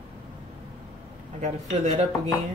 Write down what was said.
I got to fill that up again.